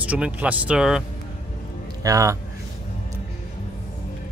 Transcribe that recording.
Instrument cluster. Yeah.